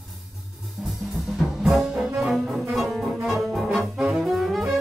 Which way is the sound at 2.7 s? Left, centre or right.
Centre.